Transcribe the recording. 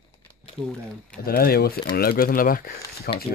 Cool down. I don't know, they all sit on logos on the back. You can't see.